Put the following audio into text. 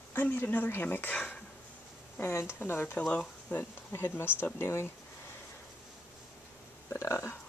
I made another hammock and another pillow that I had messed up doing. But